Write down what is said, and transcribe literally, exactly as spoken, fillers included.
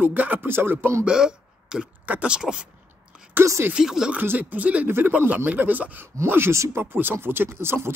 Le gars a pris ça avec le pain beurre, quelle catastrophe. Que ces filles que vous avez creusées, épousez-les, ne venez pas nous emmerder avec ça. Moi, je ne suis pas pour le sans frontières, sans frontières.